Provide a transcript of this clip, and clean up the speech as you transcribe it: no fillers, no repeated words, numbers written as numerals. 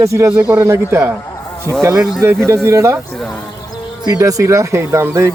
চিরা যে করে নাকি তা শীতকালের যে পিঠা চিরাটা, পিঠা চিরা এই দাম দেয়।